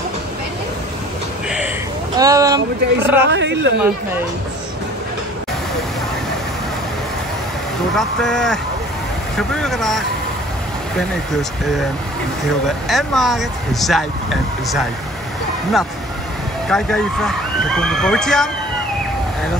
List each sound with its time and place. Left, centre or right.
2.1 s speech: centre
3.3 s speech: right
7.9 s speech: centre
12.6 s speech: centre
16.6 s speech: centre